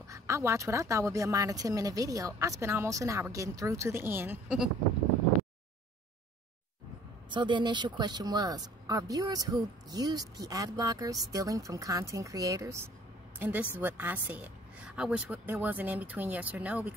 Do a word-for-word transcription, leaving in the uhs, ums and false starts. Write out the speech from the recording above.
I watched what I thought would be a minor ten minute video. I spent almost an hour getting through to the end. So the initial question was, are viewers who use the ad blockers stealing from content creators? And this is what I said. I wish there was an in-between yes or no, because